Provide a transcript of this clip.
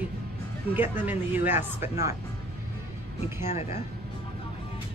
You can get them in the US, but not in Canada.